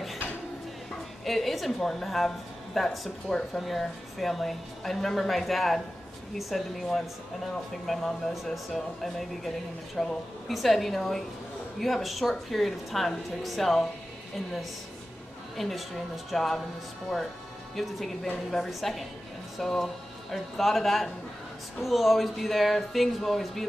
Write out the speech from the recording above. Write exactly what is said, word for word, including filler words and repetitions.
It is important to have that support from your family. I remember my dad, he said to me once, and I don't think my mom knows this, so I may be getting him in trouble. He said, you know, you have a short period of time to excel in this industry, in this job, in this sport. You have to take advantage of every second. And so I thought of that, and school will always be there, things will always be